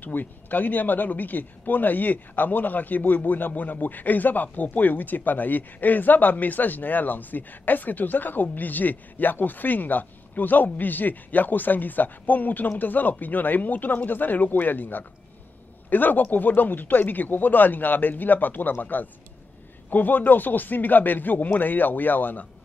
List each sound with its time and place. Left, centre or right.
0.0 s speech: left